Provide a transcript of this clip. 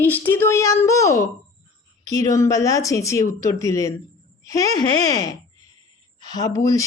মিষ্টি দই আনবো? কিরণবালা চেঁচিয়ে উত্তর দিলেন, হ্যাঁ হ্যাঁ। হাবুল।